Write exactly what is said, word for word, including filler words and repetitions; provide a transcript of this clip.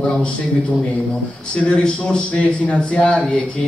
Avrà un seguito o meno, se le risorse finanziarie che